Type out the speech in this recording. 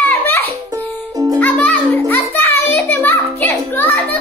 А вам оставите бабки.